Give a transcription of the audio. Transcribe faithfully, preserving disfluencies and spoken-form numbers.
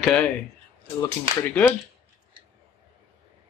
Okay, they're looking pretty good.